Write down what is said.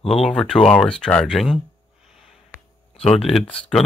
A little over 2 hours charging. So it's going